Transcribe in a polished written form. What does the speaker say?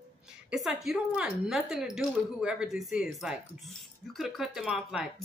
It's like you don't want nothing to do with whoever this is. Like, you could have cut them off like.